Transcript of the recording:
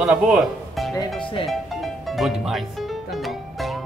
Dona Boa? E aí você? Bom demais. Tá bom.